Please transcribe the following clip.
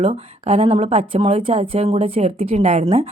കാരണം നമ്മൾ പച്ചമുളക് ചതച്ചതും കൂടെ ചേർത്തിട്ടുണ്ടായിരുന്നു.